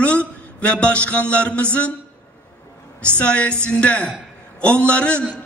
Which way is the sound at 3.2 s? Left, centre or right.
Left.